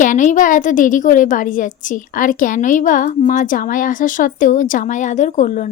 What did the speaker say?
কেনই বা এত দেরি করে বাড়ি যাচ্ছি, আর কেনই বা মা জামাই আসা সত্ত্বেও জামাই আদর করলো না।